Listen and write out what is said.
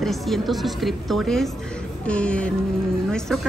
300 suscriptores en nuestro canal.